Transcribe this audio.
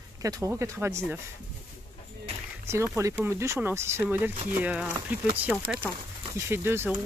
4,99 €. Sinon pour les pommeaux de douche, on a aussi ce modèle qui est plus petit en fait, hein, qui fait 2,99 €.